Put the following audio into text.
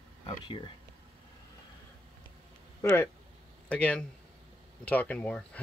out here. But alright, again, I'm talking more.